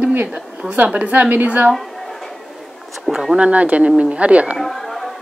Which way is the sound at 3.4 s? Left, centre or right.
Right.